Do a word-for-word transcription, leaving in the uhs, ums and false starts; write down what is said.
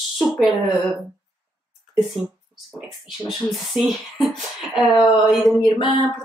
super assim, não sei como é que se diz, mas somos assim, uh, e da minha irmã.